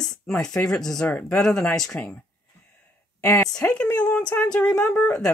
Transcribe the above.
My favorite dessert, better than ice cream. And it's taken me a long time to remember that.